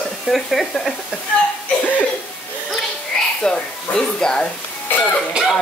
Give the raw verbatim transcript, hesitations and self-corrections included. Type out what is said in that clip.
So this guy choking.